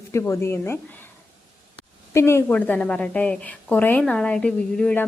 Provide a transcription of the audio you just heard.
Gift പൊതിയുന്നത്. പിന്നെ ഈ കൂടെ തന്നെ പറയട്ടെ, കുറേ നാളായിട്ട് വീഡിയോ ഇടാൻ